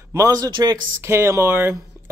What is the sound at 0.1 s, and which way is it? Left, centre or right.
Speech, right.